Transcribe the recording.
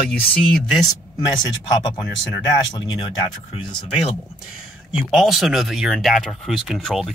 You see this message pop up on your center dash letting you know Adaptive Cruise is available. You also know that you're in Adaptive Cruise Control.